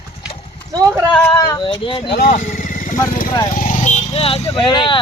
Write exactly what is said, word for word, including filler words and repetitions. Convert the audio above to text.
છોકરા, ચલો, તમારો છોકરા આવ્યો. એ આવજે ભૈયા.